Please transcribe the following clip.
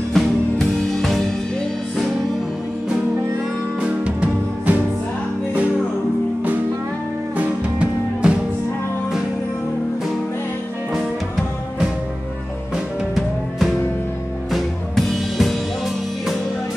It's been so long since I've been wrong. That's how I know the magic's gone. And it don't feel right.